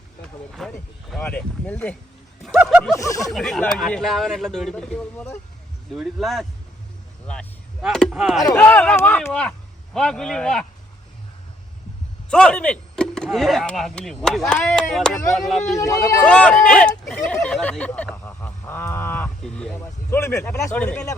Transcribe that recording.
રવા દે. મેલ દે. આટલે આવે ને એટલે દોડી પીટી. દોડી જ લાશ. લાશ. હા, વાહ વાહ ગુલી વાહ. છોડી મેલ. વાહ ગુલી વાહ. પોસે પોસ લાંબી છે. છોડી મેલ. પેલા જઈ. છોડી મેલ. પેલા છોડી મેલ.